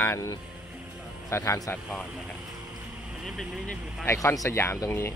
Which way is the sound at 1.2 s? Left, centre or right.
Left.